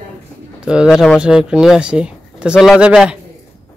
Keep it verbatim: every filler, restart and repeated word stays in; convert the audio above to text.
তো জ্যাঠামশাই একটু নিয়ে আসি। তো চলা যাবে।